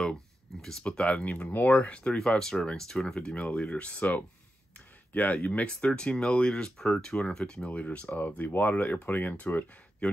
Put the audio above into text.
So if you split that in even more, 35 servings, 250 milliliters. So yeah, you mix 13 milliliters per 250 milliliters of the water that you're putting into it. The only